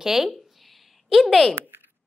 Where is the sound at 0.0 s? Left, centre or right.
Centre.